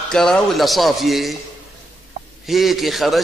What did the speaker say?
معكرة ولا صافية؟ هيك خرج.